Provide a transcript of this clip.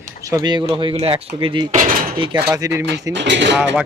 সবই এগুলো হয়ে গেলো 100 কেজি এই ক্যাপাসিটির মেশিন। আর বাকি।